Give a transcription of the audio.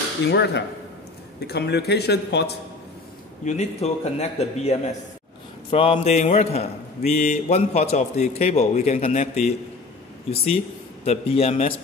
Inverter, the communication port, you need to connect the BMS. From the inverter, one part of the cable, we can connect the, you see, the BMS.